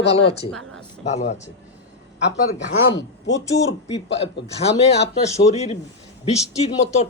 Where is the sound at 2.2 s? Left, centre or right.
Left.